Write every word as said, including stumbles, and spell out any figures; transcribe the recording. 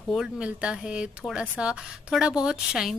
Hold मिलता है, थोड़ा सा थोड़ा बहुत शाइन।